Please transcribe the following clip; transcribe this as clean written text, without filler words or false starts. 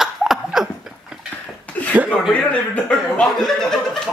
We don't even know what.